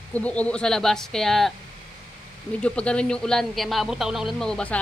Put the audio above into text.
Kubo-kubo sa labas. Kaya medyo pag ganun yung ulan, kaya maabot ako ng ulan, mababasa.